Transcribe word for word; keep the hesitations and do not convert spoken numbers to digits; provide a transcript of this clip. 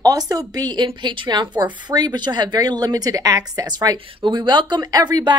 Also be in Patreon for free, but you'll have very limited access, right? But we welcome everybody.